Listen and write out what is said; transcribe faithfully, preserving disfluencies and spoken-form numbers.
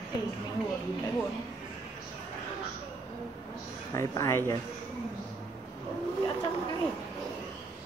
អេមីហួរតែហួរ ហើយផ្អែកហ៎? វាអត់ចង់ផ្អែក។